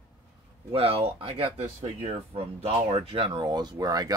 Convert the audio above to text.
Well, I got this figure from Dollar General is where I got.